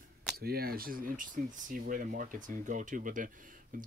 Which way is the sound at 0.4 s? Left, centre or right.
Right.